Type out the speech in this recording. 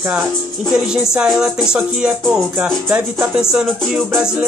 Inteligência ela tem, só que é pouca. Deve tá pensando que o brasileiro.